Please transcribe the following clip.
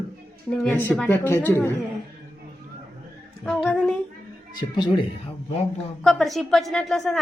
నువ్వెంత చెప్పు ఎట్లా ఇచ్చాడు? అవు కదనే. చెప్ప చూడే. అబ్బా అబ్బా. కొబ్బరి చిప్ప వచ్చినట్లు వస్తుంది.